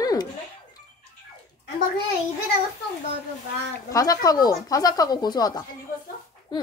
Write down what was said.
엄마 그냥 입에다가 쏙 넣어줘봐. 바삭하고 바삭하고 고소하다. 잘 익었어?